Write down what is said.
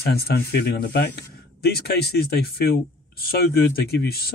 Sandstone feeling on the back. These cases, they feel so good. They give you